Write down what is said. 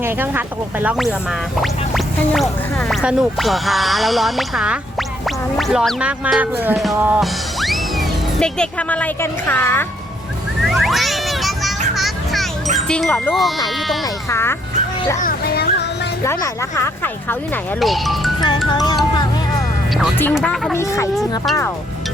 ไงบ้างคะตกลงไปล่องเรือมา สนุกค่ะ สนุกเหรอคะแล้วร้อนไหมคะ ร้อนมากๆเลยอ๋อเด็กๆทำอะไรกันคะ ไก่มันกำลังฟักไข่ จริงเหรอลูกไหนอยู่ตรงไหนคะ มันออกไปแล้วเพราะมัน แล้วไหนล่ะคะ ไข่เขาอยู่ไหนอะลูก ไข่เขายังฟักไม่ออก จริงป่ะเขามีไข่จริงหรือเปล่า